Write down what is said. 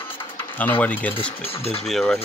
I don't know where to get this video right here.